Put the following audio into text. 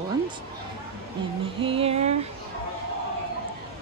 In here.